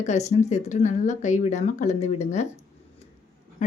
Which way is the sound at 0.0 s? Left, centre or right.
Left.